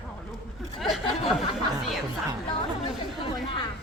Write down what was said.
คนถาม คนถาม